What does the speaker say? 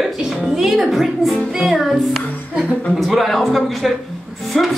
Ich liebe Britney Spears. Uns wurde eine Aufgabe gestellt, 5